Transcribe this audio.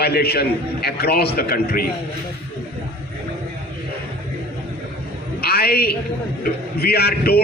Violation across the country. We are told.